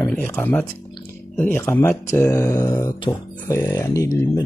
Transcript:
الإقامات. الإقامات يعني.